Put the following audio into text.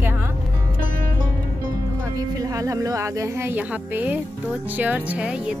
यहाँ। तो अभी फ़िलहाल हम लोग आ गए हैं यहाँ पे, तो चर्च है ये।